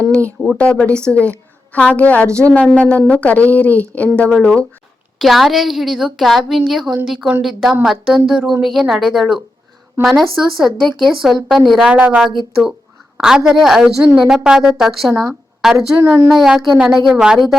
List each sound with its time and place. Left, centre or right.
0.5 s a woman's voice: centre
5.2 s a woman's voice: centre
11.9 s speech: centre
12.4 s a woman's voice: centre